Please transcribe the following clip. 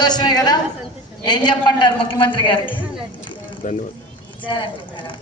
సంతోషమే కదా. ఏం చెప్పంటారు ముఖ్యమంత్రి గారికి? ధన్యవాదాలు.